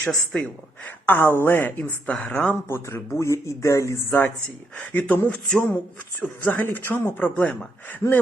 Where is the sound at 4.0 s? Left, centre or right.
Left.